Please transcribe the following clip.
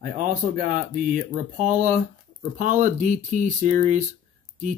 I also got the Rapala DT series, DT.